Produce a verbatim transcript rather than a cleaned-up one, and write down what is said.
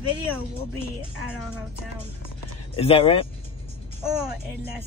Video will be at our hotel. Is that right? Or in less.